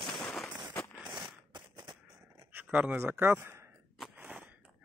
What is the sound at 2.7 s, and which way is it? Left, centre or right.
Speech, right.